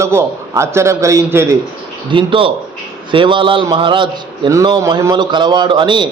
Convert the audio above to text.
ఆశ్చర్యం కలిగించేది. దీంతో సేవాలాల్ మహారాజ్ ఎన్నో మహిమలు కలవాడు అని.